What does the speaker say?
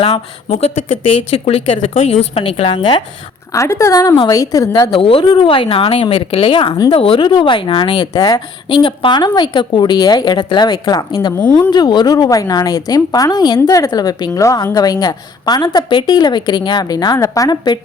முகத்துக்கு தேய்ச்சி குளிக்கிறதுக்கும் யூஸ் பண்ணிக்கலாங்க. அடுத்ததாக நம்ம வைத்திருந்த அந்த 1 ரூபாய் நாணயம் இருக்கு இல்லையா, அந்த 1 ரூபாய் நாணயத்தை நீங்கள் பணம் வைக்கக்கூடிய இடத்துல வைக்கலாம். இந்த 3 1 ரூபாய் நாணயத்தையும் பணம் எந்த இடத்துல வைப்பீங்களோ அங்கே வைங்க. பணத்தை பெட்டியில் வைக்கிறீங்க அப்படின்னா அந்த பண பெட்டி.